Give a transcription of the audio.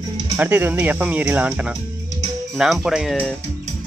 அடுத்து இது வந்து FM Ariel antenna. இந்த ஆம்போட.